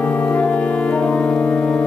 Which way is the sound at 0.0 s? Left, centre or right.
Left.